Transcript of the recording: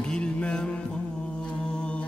Bilmem.